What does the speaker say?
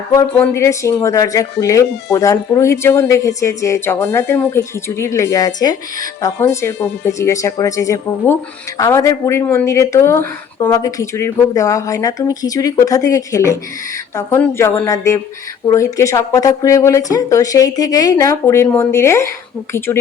তারপর মন্দিরের সিংহ দরজা খুলে প্রধান পুরোহিত যখন দেখেছে যে জগন্নাথের মুখে খিচুড়ির লেগে আছে, তখন সে প্রভুকে জিজ্ঞাসা করেছে যে প্রভু, আমাদের পুরীর মন্দিরে তো তোমাকে খিচুড়ির ভোগ দেওয়া হয় না, তুমি খিচুড়ি কোথা থেকে খেলে? তখন জগন্নাথ দেব পুরোহিতকে সব কথা খুলে বলেছে। তো সেই থেকেই না পুরীর মন্দিরে খিচুড়ি।